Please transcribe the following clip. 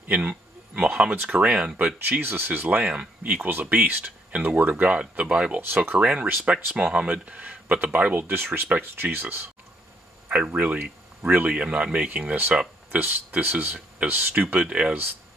In Muhammad's Quran, but Jesus' lamb equals a beast in the Word of God, the Bible. So Quran respects Muhammad, but the Bible disrespects Jesus. I really, really am not making this up. This is as stupid as